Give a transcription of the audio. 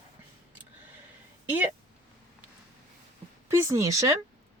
І пізніше.